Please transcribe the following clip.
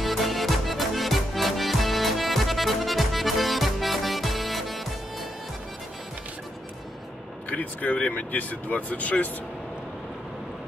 Критское время 10:26.